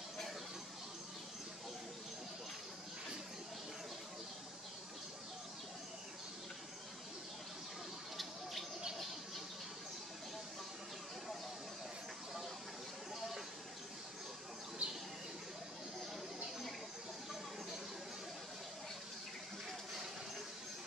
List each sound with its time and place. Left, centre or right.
14.8 s bird: right